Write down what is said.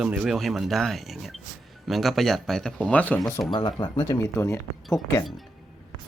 มเลเวลให้มันได้อย่างเงี้ย มันก็ประหยัดไปแต่ผมว่าส่วนผสมหลักๆ น่าจะมีตัวนี้พวกแก่น